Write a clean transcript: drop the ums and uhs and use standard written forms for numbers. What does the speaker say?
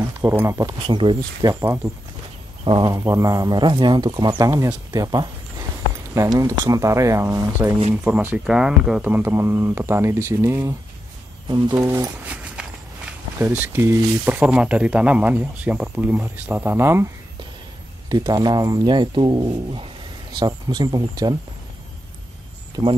Corona 402 itu seperti apa, untuk warna merahnya, untuk kematangannya seperti apa. Nah, ini untuk sementara yang saya ingin informasikan ke teman-teman petani di sini. Untuk dari segi performa dari tanaman ya, usia 45 hari setelah tanam, ditanamnya itu saat musim penghujan. Cuman